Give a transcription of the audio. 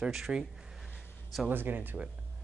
Search Tree. So let's get into it.